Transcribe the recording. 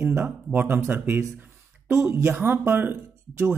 In the bottom surface. तो यहाँ पर जो